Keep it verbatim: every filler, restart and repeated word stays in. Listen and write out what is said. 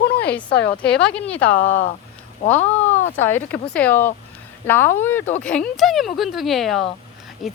코너에 있어요. 대박입니다. 와, 자, 이렇게 보세요. 라울도 굉장히 묵은둥이에요. 이.